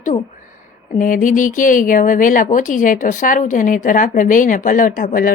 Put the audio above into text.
હતું. અને દીદી કહે કે હવે વહેલા પહોંચી જાય તો સારું છે, નહીંતર આપણે બેયને પલળતા પલળતા.